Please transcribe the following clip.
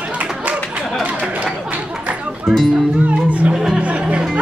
So far, so good.